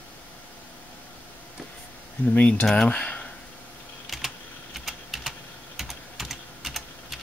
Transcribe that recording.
In the meantime,